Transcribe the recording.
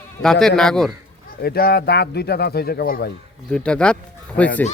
দাঁতের নাগর। এটা দাঁত দুইটা দাঁত হয়েছে কেবল ভাই। দুইটা দাঁত হয়েছে।